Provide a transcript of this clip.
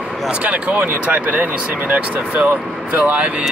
Yeah. It's kind of cool when you type it in, you see me next to Phil Ivey.